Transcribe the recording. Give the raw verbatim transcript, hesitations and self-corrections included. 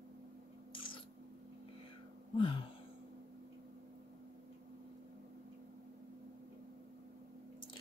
Wow.